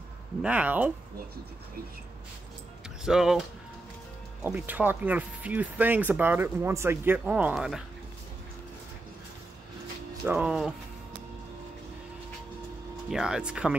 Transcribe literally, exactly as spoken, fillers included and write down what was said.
now. Fortification. So I'll be talking on a few things about it once I get on. So yeah, it's coming.